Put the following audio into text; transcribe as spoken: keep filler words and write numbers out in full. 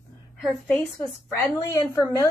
Her face was friendly and familiar.